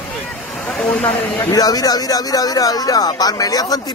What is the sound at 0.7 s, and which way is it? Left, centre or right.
Speech, centre.